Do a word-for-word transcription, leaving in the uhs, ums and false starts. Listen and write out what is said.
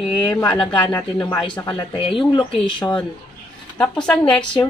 Maalagaan natin ng maayos na Calathea, yung location. Tapos ang next, yung